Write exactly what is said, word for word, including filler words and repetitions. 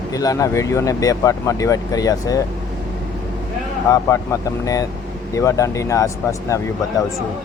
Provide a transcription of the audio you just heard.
કિલ્લાના વિડીયોને બે પાર્ટમાં ડિવાઈડ કર્યા છે. આ પાર્ટમાં તમને દીવાદાંડીના આસપાસના વ્યૂ બતાવશું.